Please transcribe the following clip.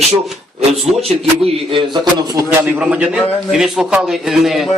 Якщо злочин і ви законослухняний громадянин, і не слухали, не.